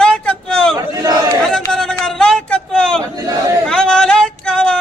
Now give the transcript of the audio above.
నాయకత్వం, నరేంద్ర గారి నాయకత్వం కావాలి, కావాలి.